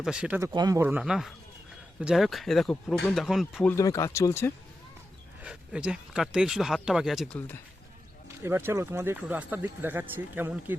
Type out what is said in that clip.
সেটা তো কম বড় না না। তো যাই হোক, এ দেখো পুরো কিন্তু এখন ফুল তুমি কাজ চলছে। এই যে কাঠ থেকে শুধু হাতটা বাকি আছে তুলতে। এবার চলো তোমাদের একটু রাস্তার দিক দেখাচ্ছি কেমন কি।